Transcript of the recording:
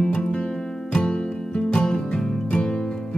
(no speech)